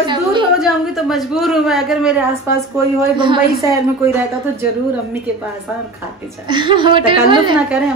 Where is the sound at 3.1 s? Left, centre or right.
Centre.